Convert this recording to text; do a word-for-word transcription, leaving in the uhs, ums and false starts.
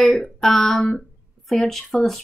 Um, for your for the